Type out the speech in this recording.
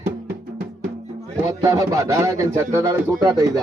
પોત દાડા બાધા રાખે ને છઠ્ઠા દાડે છૂટા થઈ જાય.